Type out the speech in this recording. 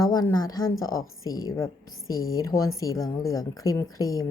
วรรณะท่านจะออกสีแบบสีโทนสีเหลืองๆครีมครีม